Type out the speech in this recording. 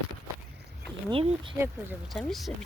Ja nie wiem, czy jak powiedział, bo tam jest.